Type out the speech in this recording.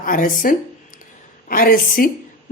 அரசன், அரசி.